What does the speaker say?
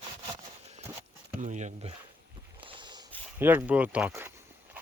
Ну, якби отак.